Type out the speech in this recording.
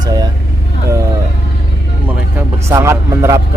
Saya Mereka sangat menerapkan.